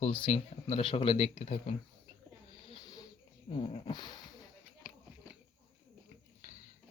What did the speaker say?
খুলছি, আপনারা সকলে দেখতে থাকুন।